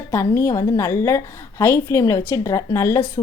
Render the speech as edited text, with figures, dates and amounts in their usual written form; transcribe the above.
தண்ணியை வந்து நல்லா ஹை ஃப்ளேமில் வச்சு நல்லா.